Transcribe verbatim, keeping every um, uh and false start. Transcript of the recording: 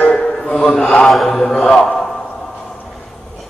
Vâng Lạ Rong.